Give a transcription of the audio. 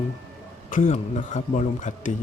เครื่องนะครับ บรมขัตติ